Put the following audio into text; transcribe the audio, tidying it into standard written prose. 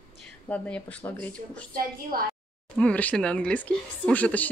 Ладно, я пошла греть кушать. Мы пришли на английский. Уже точнее.